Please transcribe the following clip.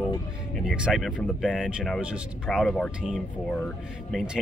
And the excitement from the bench, and I was just proud of our team for maintaining.